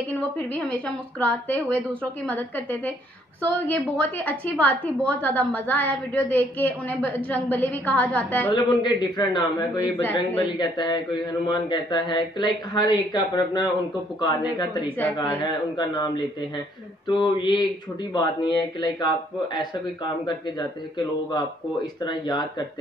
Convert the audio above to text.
लेकिन वो फिर भी हमेशा मुस्कुराते हुए दूसरों की मदद करते थे। सो ये बहुत ही अच्छी बात थी, बहुत ज़्यादा मज़ा आया वीडियो देख के। उन्हें बजरंगबली भी कहा जाता है, मतलब उनके डिफरेंट नाम है, कोई बजरंगबली कहता है, कोई हनुमान कहता है, लाइक हर एक का अपना अपना उनको पुकारने का तरीका कार है, उनका नाम लेते हैं। तो ये एक छोटी बात नहीं है कि लाइक आप ऐसा कोई काम करके जाते हैं कि लोग आपको इस तरह याद करते।